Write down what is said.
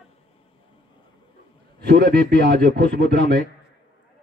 सूर्यदीप भी आज खुश मुद्रा में।